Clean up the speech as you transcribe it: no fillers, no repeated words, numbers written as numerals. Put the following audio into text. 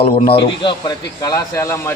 పాల్గొన్నారు. ఇదిగా ప్రతి కళాశాల.